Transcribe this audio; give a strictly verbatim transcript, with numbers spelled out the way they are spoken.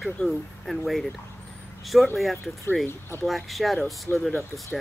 Who and waited. Shortly after three, a black shadow slithered up the steps.